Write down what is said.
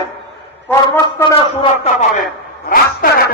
কর্মস্থলেও সুরক্ষা পাবেন, রাস্তাঘাটে।